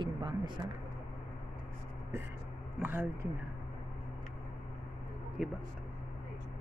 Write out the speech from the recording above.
Ba ang isa? Mahal din ha. Diba?